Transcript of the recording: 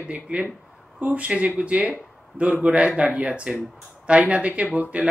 দেখলেন খুব সেজেগুজে দোরগোড়ায় দাঁড়িয়ে আছেন। তাই না দেখে বলতে।